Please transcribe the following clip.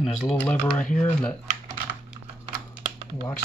And there's a little lever right here that locks